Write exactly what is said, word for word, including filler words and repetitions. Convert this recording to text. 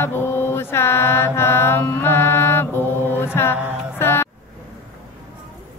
บูชาธรรมบูชา